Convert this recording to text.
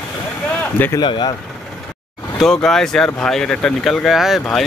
देख लो यार। तो गाइस यार भाई का ट्रैक्टर निकल गया है, भाई।